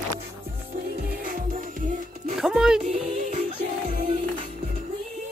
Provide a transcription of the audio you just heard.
Come on.